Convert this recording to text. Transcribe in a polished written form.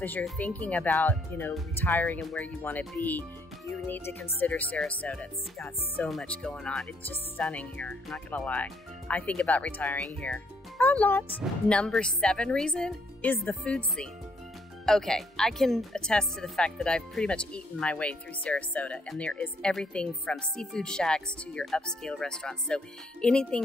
As you're thinking about, you know, retiring and where you want to be, you need to consider Sarasota. It's got so much going on. It's just stunning here. I'm not gonna lie. I think about retiring here a lot. Number 7 reason is the food scene. Okay, I can attest to the fact that I've pretty much eaten my way through Sarasota, and there is everything from seafood shacks to your upscale restaurants. So anything